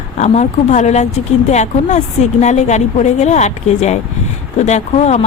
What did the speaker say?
আমার খুব ভালো লাগছে, কিন্তু এখন না সিগনালে গাড়ি পড়ে গেলে আটকে যায়। তো দেখো।